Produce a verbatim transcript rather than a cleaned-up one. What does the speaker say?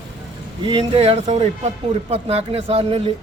ಈ ಹಿಂದೆ ಎರಡು ಸಾವಿರ ಇಪ್ಪತ್ತ್ಮೂರು ಇಪ್ಪತ್ತ್ನಾಲ್ಕನೇ ಸಾಲಿನಲ್ಲಿ.